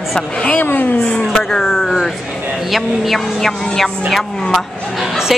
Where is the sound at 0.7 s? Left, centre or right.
Left.